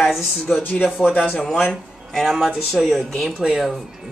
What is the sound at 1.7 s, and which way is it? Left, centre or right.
Speech, centre.